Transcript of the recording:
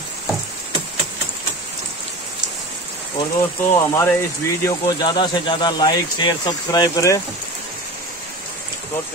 और दोस्तों हमारे इस वीडियो को ज़्यादा से ज़्यादा like, share, subscribe करें।